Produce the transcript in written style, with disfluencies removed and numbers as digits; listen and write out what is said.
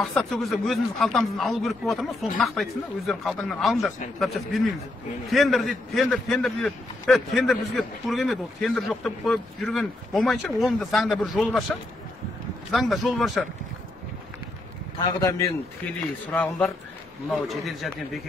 Мақсат сол кезде өзіміздің қалтамыздан алу керек болып жатыр ма? Соны нақты айтсын да, өздерің қалтаңнан алыңдар, запчасть бермейміз деп. Тендер дейді, тендер, тендер дейді. Тендер бізге тура келмейді. Ол тендер жоқ деп қойып жүрген болмайтын шығар. Оның да заңда бір жолы бар шығар. Заңда жол бар шығар. Тағы да мен тікелей сұрағым бар. Мынау жедел жәрдем.